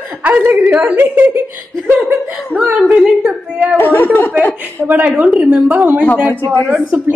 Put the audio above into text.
I was like, "Really? No, I'm willing to pay. I want to pay, but I don't remember how much they had borrowed. So.